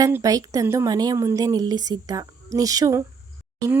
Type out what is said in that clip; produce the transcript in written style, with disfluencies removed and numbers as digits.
Bike ತಂದು ಮನೆಯ ಮುಂದೆ ನಿಲ್ಲಿಸಿದ್ದ. ನಿಶು.